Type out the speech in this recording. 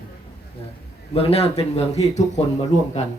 นะเมืองน่านเป็นเมืองที่ทุกคนมาร่วมกัน